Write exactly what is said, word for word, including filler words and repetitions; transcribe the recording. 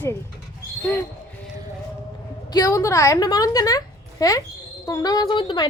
কি বন্ধুরা, এমনি মানুষ না? হ্যাঁ, তোমরা মাঝে মধ্যে।